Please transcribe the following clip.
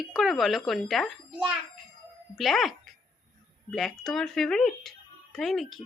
ঠিক করে বলো কোনটা? Black. Black? Black তোমার ফেভারিট, তাই নাকি?